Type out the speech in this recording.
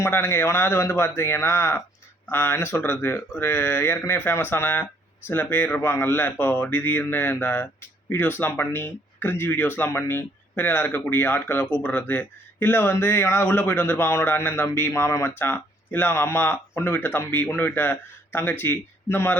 மாட்டானுங்க. எவனாவது வந்து பார்த்தீங்கன்னா என்ன சொல்கிறது, ஒரு ஏற்கனவே ஃபேமஸான சில பேர் இருப்பாங்கல்ல, இப்போது திடீர்னு இந்த வீடியோஸ்லாம் பண்ணி கிரிஞ்சி வீடியோஸ்லாம் பண்ணி பெரிய ஆளாக இருக்கக்கூடிய ஆட்களை கூப்பிடுறது, இல்லை வந்து எவனாவது உள்ளே போயிட்டு வந்திருப்பான், அவனோட அண்ணன் தம்பி மாமன் மச்சான், இல்லை அவங்க அம்மா ஒன்று விட்ட தம்பி ஒன்று விட்ட தங்கச்சி, இந்த மாதிரி.